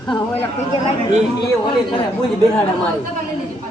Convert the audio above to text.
ઓલા PJ લાગી. એ ઓલી તને બુજ બેહાડે મારી.